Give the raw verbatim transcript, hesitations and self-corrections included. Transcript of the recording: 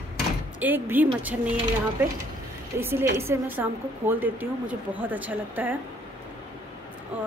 एक भी मच्छर नहीं है यहाँ पे, तो इसीलिए इसे मैं शाम को खोल देती हूँ, मुझे बहुत अच्छा लगता है। और।